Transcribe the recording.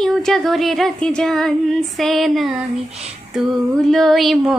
উজাগৰে ৰাতি জান চেনাই তোলৈ।